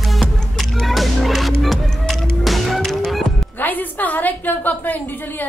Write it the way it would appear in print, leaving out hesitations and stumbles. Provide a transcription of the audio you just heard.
guys इसमें हर एक player को अपना इंडिविजुअली